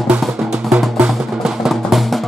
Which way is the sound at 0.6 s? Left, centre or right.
Centre.